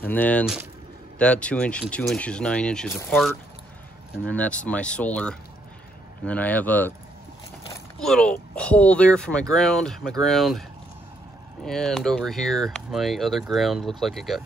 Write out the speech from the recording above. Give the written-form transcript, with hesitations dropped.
And then that 2 inch and 2 inches, 9 inches apart. And then that's my solar. And then I have a little hole there for my ground, and over here, my other ground looked like it got